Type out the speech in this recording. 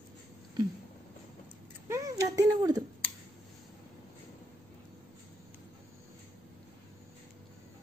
అది తినకూడదు.